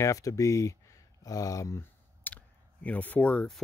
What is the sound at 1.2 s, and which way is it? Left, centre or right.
Speech, left.